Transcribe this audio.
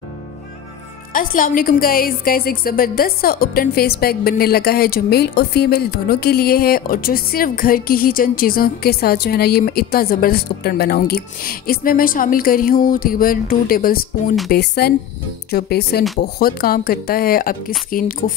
अस्सलाम वालेकुम गाइस एक ज़बरदस्त सा उबटन फेस पैक बनने लगा है जो मेल और फीमेल दोनों के लिए है और जो सिर्फ घर की ही चंद चीज़ों के साथ जो है ना ये मैं इतना ज़बरदस्त उबटन बनाऊंगी। इसमें मैं शामिल कर रही हूँ तकरीबन 2 टेबल स्पून बेसन, जो बेसन बहुत काम करता है आपकी स्किन को।